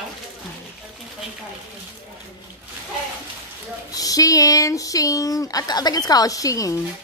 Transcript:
Shein, Shein. I think it's called Shein.